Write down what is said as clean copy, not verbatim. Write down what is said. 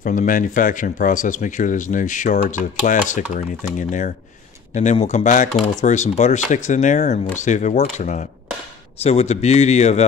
From the manufacturing process, make sure there's no shards of plastic or anything in there. And then we'll come back and we'll throw some Butterstix in there and we'll see if it works or not. So with the beauty of